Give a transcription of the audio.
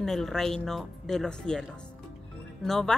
En el reino de los cielos. No.